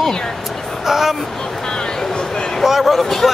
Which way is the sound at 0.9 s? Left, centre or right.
Centre.